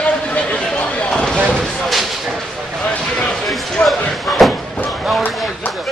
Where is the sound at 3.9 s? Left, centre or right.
Centre.